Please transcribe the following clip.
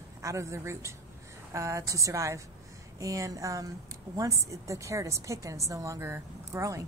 out of the root to survive. And once the carrot is picked and it's no longer growing,